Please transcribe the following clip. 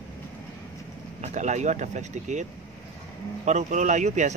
Agak layu, ada flek sedikit. Paru-paru layu biasa.